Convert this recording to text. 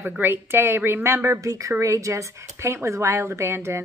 Have a great day. Remember, be courageous. Paint with wild abandon.